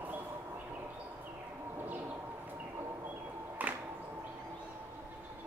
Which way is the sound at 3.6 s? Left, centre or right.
Right.